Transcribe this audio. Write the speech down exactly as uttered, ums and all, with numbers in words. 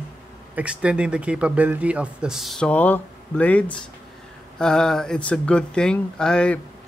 Extending the capability of the saw blades. Uh, it's a good thing. I.